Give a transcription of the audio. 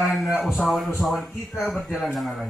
Dan usahawan-usahawan kita berjalan dengan lancar.